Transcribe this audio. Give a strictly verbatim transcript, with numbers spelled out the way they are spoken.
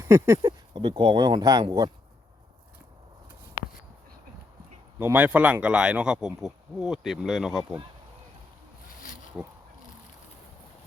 เอาไปกองไว้หนทางผมก่อน หน่อไม้ฝรั่งก็หลายเนาะครับผมผู้โอ้เต็มเลยเนาะครับผม ผู้